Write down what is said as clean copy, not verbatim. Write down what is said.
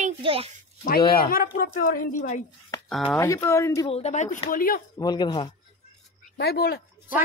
जोया। भाई, ये हमारा पूरा प्योर हिंदी भाई। हाँ। भाई, ये प्योर हिंदी बोलता है भाई, कुछ बोलियो। बोल के दिखा। भाई, बोल।